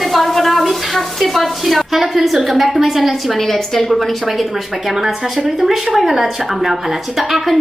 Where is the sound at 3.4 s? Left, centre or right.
Centre.